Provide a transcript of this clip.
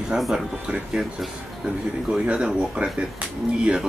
Sabar untuk create chances. Dan di sini gue lihat yang work rate tinggi ya.